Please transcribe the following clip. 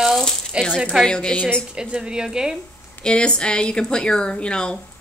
It's a card. Video games. It's a video game. It is. You can put your, you know,